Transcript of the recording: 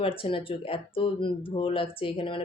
পারছে না চোখ, এত ধোঁ লাগছে এখানে মানে।